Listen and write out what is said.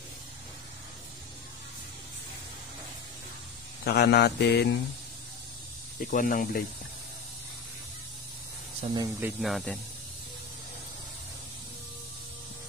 Tsaka natin ikuan ng blade. Saan na yung blade natin?